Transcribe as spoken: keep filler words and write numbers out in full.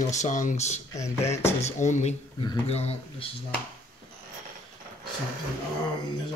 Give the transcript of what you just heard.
Songs and dances only. Mm-hmm. You know, this is not something. Um, there's